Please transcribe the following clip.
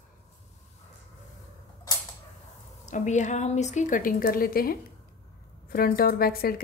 अब यहाँ हम इसकी कटिंग कर लेते हैं। फ्रंट और बैक साइड।